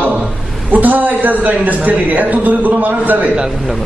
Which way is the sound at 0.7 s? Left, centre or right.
Right.